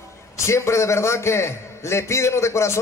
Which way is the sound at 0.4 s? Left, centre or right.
Left.